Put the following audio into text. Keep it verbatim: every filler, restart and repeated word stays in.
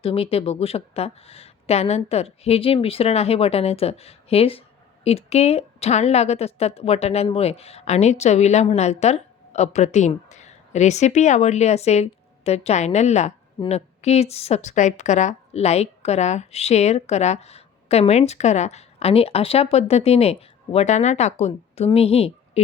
तुम्ही ते बघू शकता. त्यानंतर हे जे मिश्रण आहे वाटाण्याचं, हे इतके छान लागत असतात वाटाण्यांमुळे आणि चवीला म्हणाल तर अप्रतिम. रेसिपी आवडली असेल तर चॅनलला नक्कीच सबस्क्राईब करा, लाईक करा, शेअर करा, कमेंट्स करा आणि अशा पद्धतीने वाटाणा टाकून तुम्हीही.